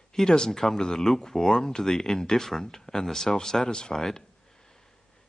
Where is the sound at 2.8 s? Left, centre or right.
Centre.